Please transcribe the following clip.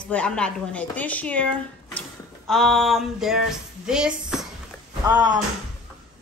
But I'm not doing that this year. There's this.